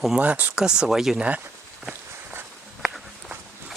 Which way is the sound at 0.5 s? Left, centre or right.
Centre.